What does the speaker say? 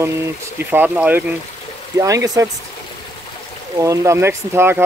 Und die Fadenalgen hier eingesetzt. Und am nächsten Tag